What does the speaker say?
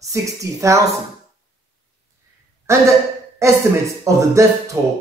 60,000. And the estimates of the death toll